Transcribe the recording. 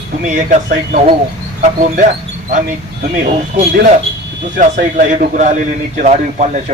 तुम्ही एका साईडनं हो हाकलून द्या, आम्ही तुम्ही हुसकून दिलं की दुसऱ्या साईडला हे डुकरं आलेले निश्चित आडवी पाडल्याशिवाय.